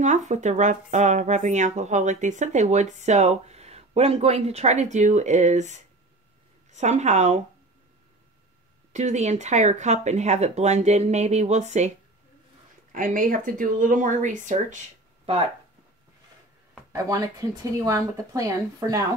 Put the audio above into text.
Off with the rubbing alcohol like they said they would. So what I'm going to try to do is somehow do the entire cup and have it blend in. Maybe, we'll see. I may have to do a little more research, but I want to continue on with the plan for now.